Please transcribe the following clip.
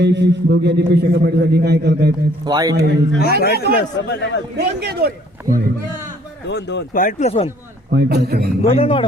बघूया दीपेश कबड्डीसाठी काय करतायत. White. White plus. White. White plus one. White plus one. दोन रन.